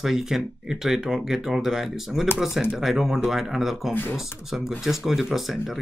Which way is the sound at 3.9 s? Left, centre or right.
Left.